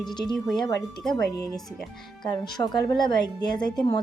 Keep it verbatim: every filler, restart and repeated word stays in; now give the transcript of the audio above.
Ready teddy হইয়া বাড়ির থেকে বাইরে গেছি গা, কারণ সকালবেলা বাইক দিয়া যাইতে।